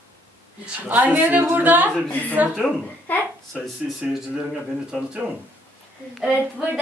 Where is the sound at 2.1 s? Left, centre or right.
Left.